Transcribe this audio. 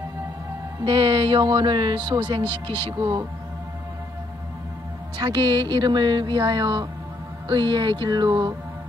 내 영혼을 소생시키시고 자기 이름을 위하여 의의 길로.